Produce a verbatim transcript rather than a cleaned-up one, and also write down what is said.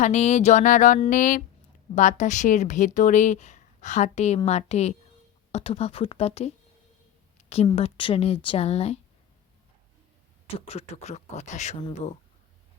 জনারণ্যে, বাতাসের ভেতরে, হাটে মাঠে অথবা ফুটপাতে কিংবা ট্রেনের জানলায় টুকরো টুকরো কথা শুনবো।